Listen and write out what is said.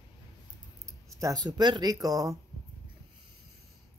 Está súper rico.